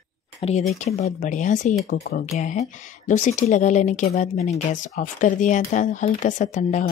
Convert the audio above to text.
और ये देखिए बहुत बढ़िया से ये कुक हो गया है। 2 सीटी लगा लेने के बाद मैंने गैस ऑफ कर दिया था। हल्का सा ठंडा।